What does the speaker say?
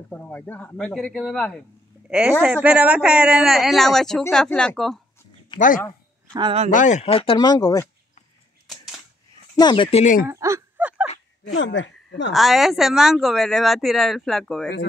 ¿Cuál quiere que me baje? Ese, pero va a caer en la huachuca, flaco. Vaya. ¿A dónde? Vaya, ahí está el mango, ve. No, hombre, Tilín. No, hombre, no. A ese mango, ve, le va a tirar el flaco, ve.